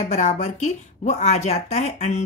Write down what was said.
बराबर के वो आ जाता है।